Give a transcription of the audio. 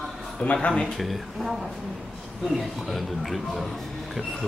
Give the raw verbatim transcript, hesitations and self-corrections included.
ဒီမှာထားမယ် Okay. And the drip now. Cat.